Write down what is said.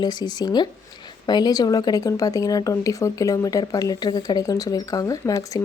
சிசிங்க. Mileage எவ்வளோ கிடைக்கும்னு பார்த்தீங்கன்னா 24 கிலோமீட்டர் பர் லிட்டருக்கு கிடைக்கும்னு சொல்லியிருக்காங்க. மேக்ஸிமம்.